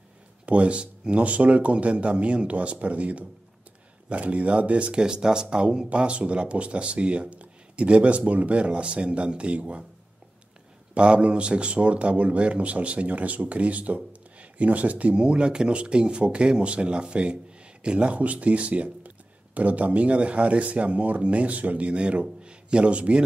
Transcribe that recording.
Pues no solo el contentamiento has perdido, la realidad es que estás a un paso de la apostasía y debes volver a la senda antigua. Pablo nos exhorta a volvernos al Señor Jesucristo y nos estimula a que nos enfoquemos en la fe, en la justicia, pero también a dejar ese amor necio al dinero y a los bienes.